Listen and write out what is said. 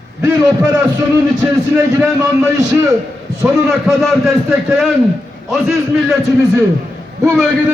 Bir operasyonun içerisine giren anlayışı sonuna kadar destekleyen aziz milletimizi bu bölgede.